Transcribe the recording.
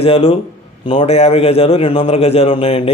గజాలు, 150 గజాలు, 200 గజాలు ఉన్నాయండి.